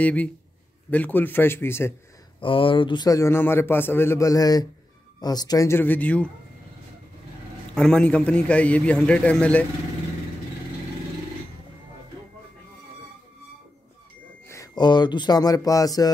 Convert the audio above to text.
ये भी बिल्कुल फ्रेश पीस है। और दूसरा जो है ना हमारे पास अवेलेबल है stranger with you, Armani company का है, ये भी 100 ml है। और दूसरा हमारे पास।